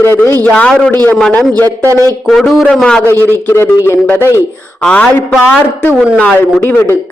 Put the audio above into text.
யாருடைய மனம் எத்தனை கொடூரமாக இருக்கிறது என்பதை ஆள் பார்த்து உன்னால் முடிவெடுக்க.